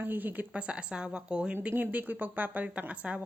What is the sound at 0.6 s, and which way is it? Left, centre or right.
Speech, centre.